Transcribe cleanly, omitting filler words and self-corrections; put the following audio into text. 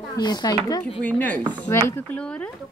Hier kijken. Voor je neus. Welke kleuren?